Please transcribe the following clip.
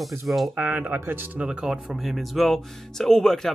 As well, and I purchased another card from him as well, so it all worked out.